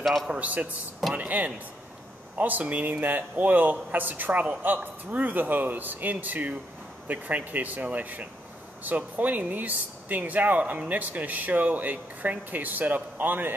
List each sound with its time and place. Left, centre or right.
0.0 s a man's voice: centre
0.3 s a man's voice: right